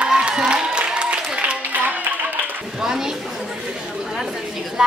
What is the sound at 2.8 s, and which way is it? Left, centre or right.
Speech, centre.